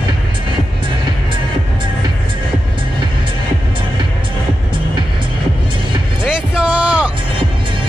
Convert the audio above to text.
Eso.